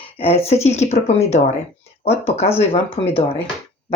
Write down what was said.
Це тільки про помідори. От показую вам помідори.